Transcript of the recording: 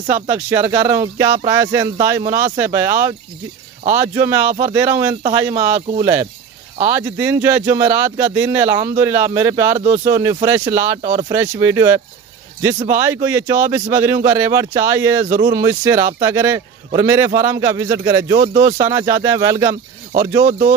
आप तक शेयर कर रहा हूँ। क्या प्राइस है, इंतहाई मुनासिब है। आज जो मैं ऑफ़र दे रहा हूँ इंतहाई माकूल है। आज दिन जो है जुमेरात का दिन है। अल्हम्दुलिल्लाह मेरे प्यार दोस्तों, न्यू फ्रेश लाट और फ्रेश वीडियो है। जिस भाई को ये 24 बकरियों का रेवड़ चाहिए ज़रूर मुझसे राब्ता करें और मेरे फार्म का विज़िट करें। जो दोस्त आना चाहते हैं welcome, और जो दोस्त।